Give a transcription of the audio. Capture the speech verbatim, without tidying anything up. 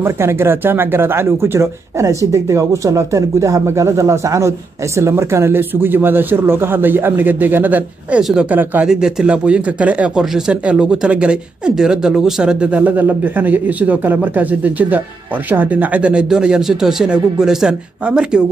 Markaana Garaad Jaamac Garaad Cali uu ku jiro inay si deg dega ugu soo laabtaan gudaha magaalada Laascanood, islamarkaana la isugu yimaada shir looga hadlayo amniga deegaanadan, iyo sidoo kale qaadida tillaabooyinka kale ee qorshaysan ee loogu talagalay in diiradda lagu saaro dadaalada la bixinayo iyo sidoo kale markaasi dejinta qorshaha dhinacyadan ay doonayaan si toos inay ugu guulaystaan. Waa markii ugu.